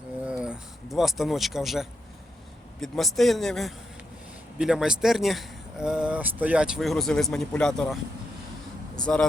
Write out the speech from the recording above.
Два станочка вже під майстернями, біля майстерні стоять, вигрузили з маніпулятора. Зараз.